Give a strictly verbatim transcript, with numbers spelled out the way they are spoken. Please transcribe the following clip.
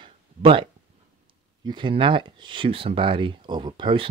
But you cannot shoot somebody over personal.